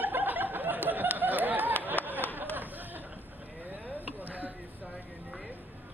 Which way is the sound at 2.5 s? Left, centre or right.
Right.